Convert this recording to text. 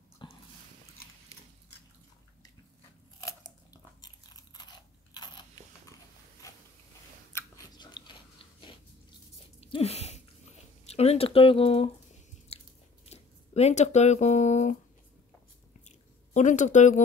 오른쪽 돌고 왼쪽 돌고 오른쪽 돌고.